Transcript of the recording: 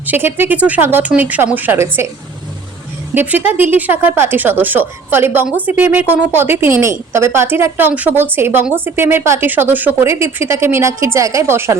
সেক্ষেত্রে কিছু সাংগঠনিক সমস্যা রয়েছে। দীপ্সিতা দিল্লি শাখার পার্টি সদস্য, ফলে বঙ্গ সিপিএম এর কোনো পদে তিনি নেই। তবে পার্টির একটা অংশ বলছে, বঙ্গ সিপিএম এর পার্টির সদস্য করে দীপ্সিতাকে মীনাক্ষীর জায়গায় বসানো।